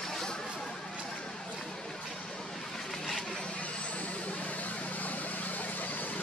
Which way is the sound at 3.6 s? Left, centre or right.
Left.